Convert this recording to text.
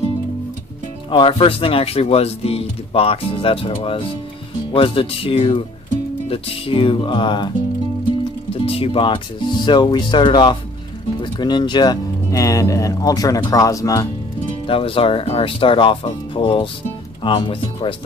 Oh, our first thing actually was the boxes. That's what it was. Was the two boxes. So we started off with Greninja and an Ultra Necrozma. That was our start off of pulls, with of course.